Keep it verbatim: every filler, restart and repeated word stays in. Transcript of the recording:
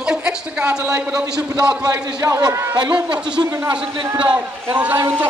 Ook extra kaarten lijkt me dat hij zijn pedaal kwijt is. Ja hoor, hij loopt nog te zoeken naar zijn klikpedaal. En dan zijn we toch.